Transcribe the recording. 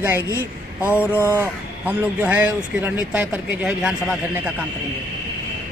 जाएगी और हम लोग जो है उसकी रणनीति तय करके जो है विधानसभा घेरने का काम करेंगे।